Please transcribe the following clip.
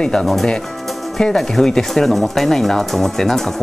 いたので、手だけ拭いて捨てるのもったいないなと思って、なんかこ